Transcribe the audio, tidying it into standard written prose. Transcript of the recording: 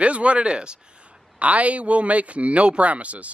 It is what it is. I will make no promises.